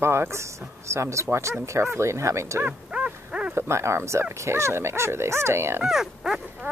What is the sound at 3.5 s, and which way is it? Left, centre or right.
Speech, right.